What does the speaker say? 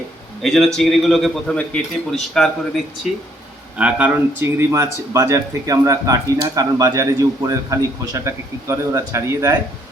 এই জন্য চিংড়িগুলোকে প্রথমে কেটে পরিষ্কার করে নিচ্ছি, কারণ চিংড়ি মাছ বাজার থেকে আমরা কাটি না, কারণ বাজারে যে উপরের খালি খোসাটাকে কী করে ওরা ছাড়িয়ে দেয়।